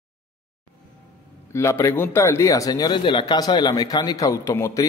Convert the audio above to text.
La pregunta del día, señores de la Casa de la Mecánica Automotriz.